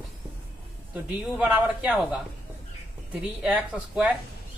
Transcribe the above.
तो du बराबर क्या होगा, 3x square.